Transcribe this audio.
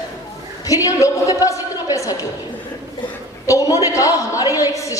फिर यहाँ लोगों के पास इतना पैसा क्यों है? तो उन्होंने कहा हमारे यहाँ एक